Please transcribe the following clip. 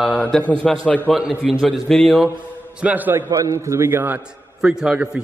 Definitely smash the like button if you enjoyed this video. Smash the like button because we got Freaktography